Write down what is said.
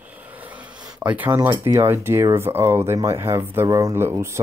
I kind of like the idea of, oh, they might have their own little